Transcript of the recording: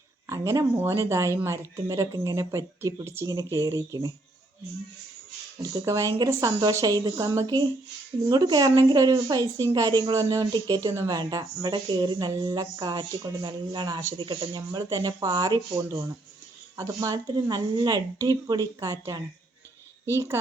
അങ്ങനെ മോനിതായി മരത്തിന്മേലൊക്കെ ഇങ്ങനെ പറ്റി പിടിച്ചിങ്ങനെ കയറിയിരിക്കണ്. അവർക്കൊക്കെ ഭയങ്കര സന്തോഷമായി. ഇതൊക്കെ നമുക്ക് ഇങ്ങോട്ട് കയറണമെങ്കിൽ ഒരു പൈസയും കാര്യങ്ങളൊന്നും ടിക്കറ്റൊന്നും വേണ്ട. ഇവിടെ കയറി നല്ല കാറ്റ് കൊണ്ട് നല്ലോണം ആസ്വദിക്കട്ടെ. നമ്മൾ തന്നെ പാറിപ്പോകും തോന്നും. അതുമാതിരി നല്ല അടിപൊളി കാറ്റാണ്. ഈ.